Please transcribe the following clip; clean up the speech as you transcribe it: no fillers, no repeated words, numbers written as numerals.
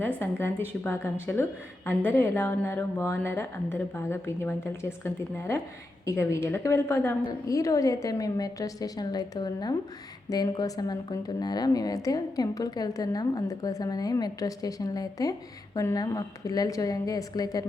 సంక్రాంతి శుభాకాంక్షలు. అందరూ ఎలా ఉన్నారు? బాగున్నారా? అందరూ బాగా పిండి వంటలు చేసుకొని తిన్నారా? ఇక వీడియోలోకి వెళ్ళిపోదాం. ఈ రోజైతే మేము మెట్రో స్టేషన్లో అయితే ఉన్నాం. దేనికోసం అనుకుంటున్నారా? మేమైతే టెంపుల్కి వెళ్తున్నాం, అందుకోసమనే మెట్రో స్టేషన్లో అయితే ఉన్నాం. మా పిల్లలు చూడండి, ఎస్కలేటర్.